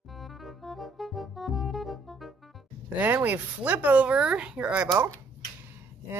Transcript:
Then we flip over your eyeball.